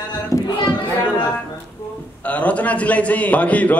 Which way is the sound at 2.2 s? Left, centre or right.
Centre.